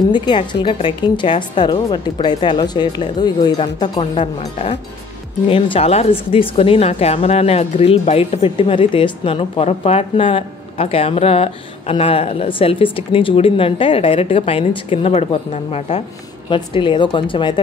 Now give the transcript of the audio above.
కిందికి యాక్చువల్గా ట్రెక్కింగ్ చేస్తారు, బట్ ఇప్పుడైతే అలో చేయట్లేదు. ఇగో ఇదంతా కొండ అనమాట. నేను చాలా రిస్క్ తీసుకొని నా కెమెరాని ఆ గ్రిల్ బయట పెట్టి మరీ తీస్తున్నాను. పొరపాటున ఆ కెమెరా నా సెల్ఫీ స్టిక్ని చూడిందంటే డైరెక్ట్గా పైనుంచి కింద పడిపోతుంది అనమాట. బట్ స్టిల్ ఏదో కొంచెం అయితే.